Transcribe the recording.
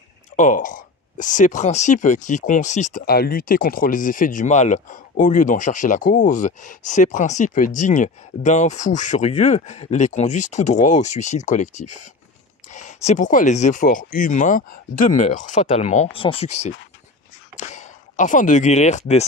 Or, ces principes qui consistent à lutter contre les effets du mal au lieu d'en chercher la cause, ces principes dignes d'un fou furieux les conduisent tout droit au suicide collectif. C'est pourquoi les efforts humains demeurent fatalement sans succès. Afin de guérir des